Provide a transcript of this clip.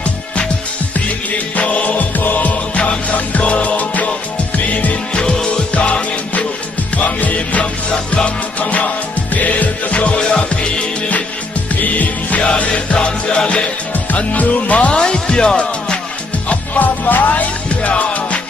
An nu mai piat. Appa mai piat.